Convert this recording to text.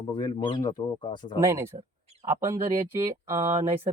वेल मरून जातो का असंच राहतो? नाही नाही सर, आपण जर याचे नैसर्गिक.